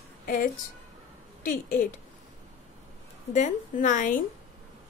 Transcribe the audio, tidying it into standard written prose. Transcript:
H T 8, then 9.